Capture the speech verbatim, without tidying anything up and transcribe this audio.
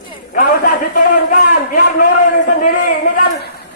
Nggak usah diturunkan, biar nurunin sendiri. Ini kan.